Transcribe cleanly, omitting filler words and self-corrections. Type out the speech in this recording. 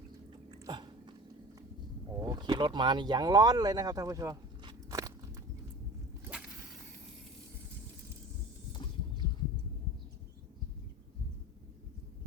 โอ้ขี่รถมานี่ยังร้อนเลยนะครับท่านผู้ชม